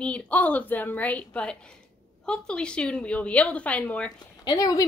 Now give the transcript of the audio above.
Need all of them, right? But hopefully soon we will be able to find more, and there will be